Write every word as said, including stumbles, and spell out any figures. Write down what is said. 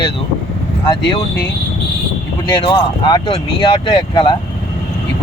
లేదు. ఆ దేవుణ్ణి ఇప్పుడు నేను ఆటో, మీ ఆటో ఎక్కాలా? ఇప్పుడు.